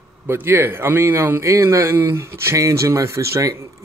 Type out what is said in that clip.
But yeah, I mean, ain't nothing changing my fish tank.